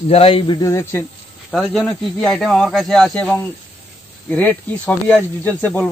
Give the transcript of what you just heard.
যারা এই ভিডিও দেখছেন তাদের জন্য কি কি আইটেম আমার কাছে আছে এবং রেট কি সবই আজ ডিটেলসে বলবো।